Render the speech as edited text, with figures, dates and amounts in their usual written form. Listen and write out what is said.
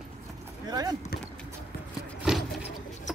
Tira yan.